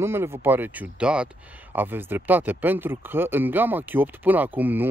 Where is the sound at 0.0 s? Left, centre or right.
Centre.